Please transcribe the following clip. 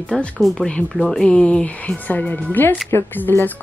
Como por ejemplo ensayar inglés. Creo que es de las